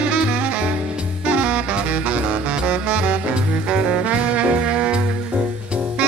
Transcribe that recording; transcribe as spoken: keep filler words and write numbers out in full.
(no speech)